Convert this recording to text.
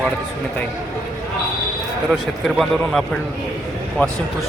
वाढ दिसून येत आहे. तर शेतकरी बांधवांनो, नाफेड वाशिम कृषी.